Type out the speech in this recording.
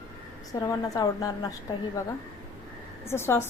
सर्वांनाच आवडणार नाश्ता ही बघा. असं सॉस.